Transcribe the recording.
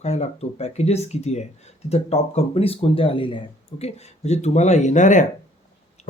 काय लागतो, पॅकेजेस किती आहे, तिथं टॉप कंपनीज कोणत्या आलेल्या आहे. ओके, म्हणजे तुम्हाला येणाऱ्या.